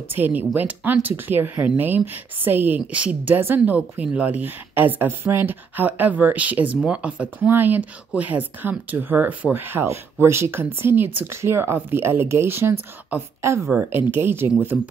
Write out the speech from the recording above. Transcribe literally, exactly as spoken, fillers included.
Skhotheni went on to clear her name, saying she doesn't know Queen Lolly as a friend. However, she is more of a client who has come to her for help, where she continued to clear off the allegations of ever engaging with